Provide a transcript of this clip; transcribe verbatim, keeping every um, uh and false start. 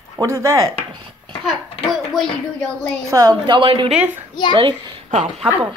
What is that? Her, what, what you do your legs? So y'all wanna do this? Yeah. Ready? Hold on, hop on.